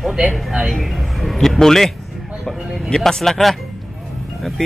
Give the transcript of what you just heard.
Ode ay. Gipuli. Gipaslak ra.